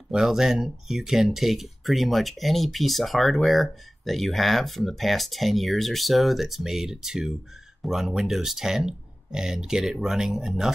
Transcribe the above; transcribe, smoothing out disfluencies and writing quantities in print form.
Well, then you can take pretty much any piece of hardware that you have from the past 10 years or so that's made to run Windows 10 and get it running enough.